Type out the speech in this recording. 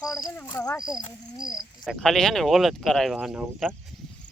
ખડ છે ને વાઢેલી. ખાલી હે ને હોલ જ કરાવ્યા આના ઉતા.